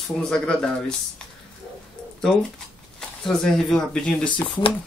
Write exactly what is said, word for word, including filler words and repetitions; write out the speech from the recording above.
Fumos agradáveis. Então, trazer um review rapidinho desse fumo.